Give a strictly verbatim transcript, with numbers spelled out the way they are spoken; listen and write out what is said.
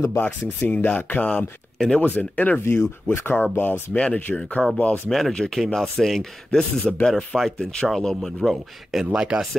The boxing scene dot com. And it was an interview with Korobov's manager, and Korobov's manager came out saying this is a better fight than Charlo Monroe. And like I said,